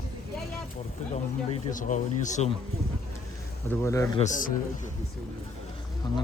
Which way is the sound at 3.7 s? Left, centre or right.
Centre.